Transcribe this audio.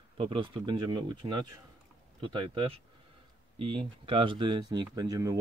Po prostu będziemy ucinać tutaj też i każdy z nich będziemy